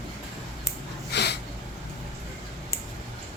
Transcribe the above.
(no speech)